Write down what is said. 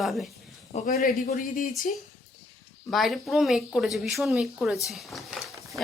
হবে। Okay ready করিয়ে দিয়েছি। বাইরে পুরো মেঘ করেছে, ভীষণ মেঘ করেছে।